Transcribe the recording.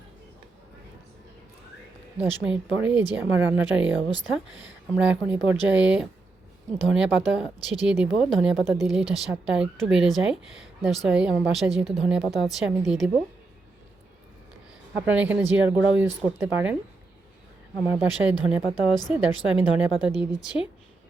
10 minute পরে এই যে আমার রান্নাটার এই অবস্থা। আমরা এখন এই পর্যায়ে ধনিয়া পাতা ছিটিয়ে দিব। ধনিয়া পাতা দিলে এটা স্বাদটা একটু বেড়ে যায়। That's why আমার বাসায় যেহেতু ধনিয়া পাতা আছে, আমি দিয়ে দিব। আপনারা এখানে জিরার গুঁড়াও ইউজ করতে পারেন। আমার বাসায় ধনিয়া পাতাও আছে, that's why আমি ধনিয়া পাতা দিয়ে দিচ্ছি।